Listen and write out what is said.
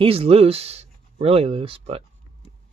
He's loose, really loose, but.